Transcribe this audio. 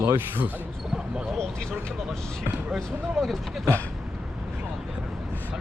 Nice. 아니, 손으로 안 막아. 어떻게 저렇게 막아, 씨. 아니, 손으로 막는 게 더 쉽겠다.